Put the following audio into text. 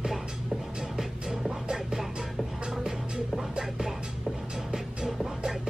Like that.